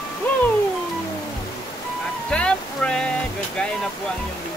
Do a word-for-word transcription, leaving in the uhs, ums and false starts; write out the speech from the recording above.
Woo! At syempre, gagaya na po ang inyong.